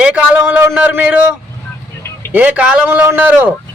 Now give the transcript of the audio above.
ఏ కాలంలో ఉన్నారు మీరు? ఏ కాలంలో ఉన్నారు?